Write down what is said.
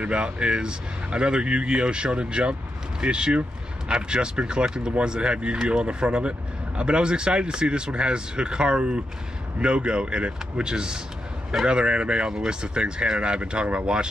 About is another Yu-Gi-Oh! Shonen Jump issue. I've just been collecting the ones that have Yu-Gi-Oh! On the front of it, but I was excited to see this one has Hikaru no Go in it, which is another anime on the list of things Hannah and I have been talking about watching.